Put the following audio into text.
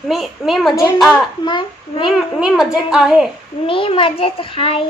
मी मजेत आहे. मी मजेत आहे.